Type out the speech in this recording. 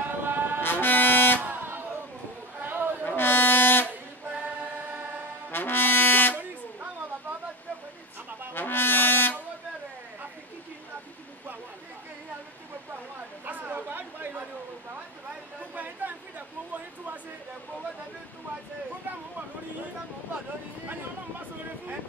Táwọn bàbá bá ti dẹ́kun ní ìsìn. Owó bẹ̀rẹ̀. Àfi kíkí yín, àfi kí gbogbo àwọn àlùfáà. Kíkí yín, àfi kí gbogbo àwọn àlùfáà. Àsìkò ọgbà àdùbá yìí lọ ni o. Gbogbo ẹ̀yin tá à ń fi ìdẹ̀kùn owó yín tú wa ṣe. Ìdẹ̀kùn owó tẹ̀lé ń tún wa ṣe. Prógámù wà lórí yín. Prógámù wà lórí yín. Ẹni Ọlọ́run bá ṣoore fún.